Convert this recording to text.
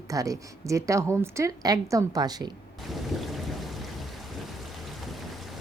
ধারে, যেটা হোমস্টের একদম পাশেই।